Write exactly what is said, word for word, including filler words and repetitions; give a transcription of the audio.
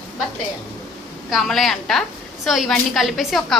బత్తాయి కమలే అంట. సో ఇవన్నీ కలిపేసి ఒక.